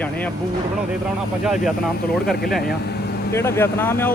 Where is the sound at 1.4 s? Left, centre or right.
Centre.